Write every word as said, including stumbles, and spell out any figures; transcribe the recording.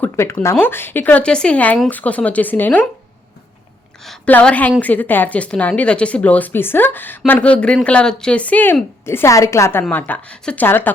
కుట్టు పెట్టుకుందాము. ఇక్కడ వచ్చేసి హ్యాంగింగ్స్ కోసం వచ్చేసి నేను ఫ్లవర్ హ్యాంగింగ్స్ అయితే తయారు చేస్తున్నాను అండి. ఇది వచ్చేసి బ్లౌజ్ పీస్, మనకు గ్రీన్ కలర్ వచ్చేసి శారీ క్లాత్ అనమాట. సో చాలా.